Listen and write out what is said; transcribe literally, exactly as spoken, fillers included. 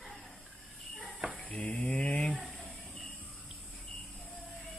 Okay.